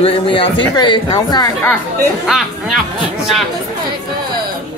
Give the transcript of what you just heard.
Me on TV. Okay.